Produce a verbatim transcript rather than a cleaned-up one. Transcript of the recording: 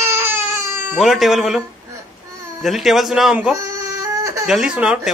बोलो टेबल बोलो, जल्दी टेबल सुनाओ हमको, जल्दी सुनाओ टेबल।